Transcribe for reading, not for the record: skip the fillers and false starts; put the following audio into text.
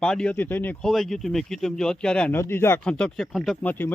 પાડી હતી તો એને ખોવાઈ ગયું હતું. મેં કીધું એમ જો અત્યારે આ નદી જો આ ખંધક છે, ખંધકમાંથી.